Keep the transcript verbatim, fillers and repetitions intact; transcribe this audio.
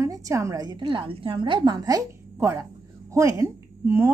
মানে চামড়া, যেটা লাল চামড়ায় বাঁধাই করা। হোয়েন.